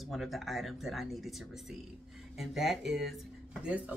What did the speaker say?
One of the items that I needed to receive, and that is this.